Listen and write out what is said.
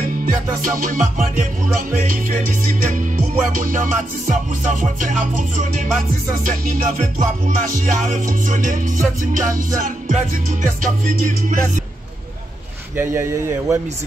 Tèt ansanm wi m ap mande pou lòt peyi felisite m. Pou m wè moun nan Matisan pou 100 fwontyè ap fonksyone. Matisan 7 ni nan 23 pou mache a refonksyone. Santi m sèl, pèdi tout eskanp figi. Mèsi. Yeah, yeah, yeah, yeah, wè mizik.